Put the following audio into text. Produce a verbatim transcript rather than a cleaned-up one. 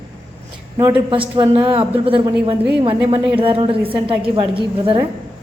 ನೋಡ್ರಿ, first one Abdul brother ಮನೆಗೆ ಬಂದ್ವಿ. ಮೊನ್ನೆ ಮೊನ್ನೆ ಹಿಡ್ದಾರ ನೋಡ್ರಿ ರೀಸೆಂಟಾಗಿ ಬಾಡ್ಗಿ ಬ್ರದರ್.